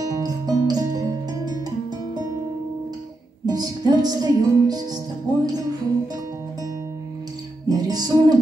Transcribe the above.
Навсегда расстаемся с тобой, дружок. Нарисуй на